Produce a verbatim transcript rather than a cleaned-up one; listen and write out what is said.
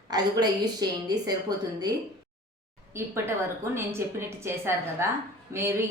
అది కూడా యూజ్ చేయండి, సరిపోతుంది. ఇప్పటి వరకు నేను చెప్పినట్టు చేశారు కదా మీరు.